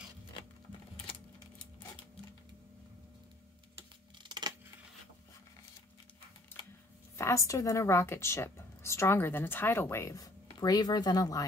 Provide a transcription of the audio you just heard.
Faster than a rocket ship, stronger than a tidal wave, braver than a lion.